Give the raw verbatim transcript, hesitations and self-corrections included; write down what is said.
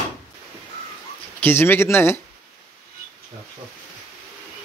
के जी में कितना है?